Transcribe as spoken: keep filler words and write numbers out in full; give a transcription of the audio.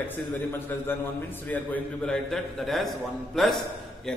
X is very much less than one means we are going to be write that that as one plus n.